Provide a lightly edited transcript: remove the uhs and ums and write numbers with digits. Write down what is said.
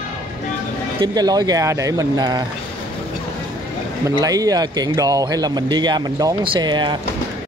Kiếm cái lối ra để mình lấy kiện đồ hay là mình đi ra mình đón xe.